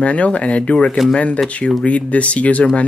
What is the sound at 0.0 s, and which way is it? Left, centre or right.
Speech, left.